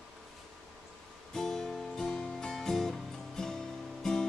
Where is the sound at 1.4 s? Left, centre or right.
Centre.